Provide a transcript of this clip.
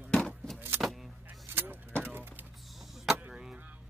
Magazine, barrel, spring.